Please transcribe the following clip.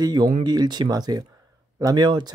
용기 잃지 마세요. 라며.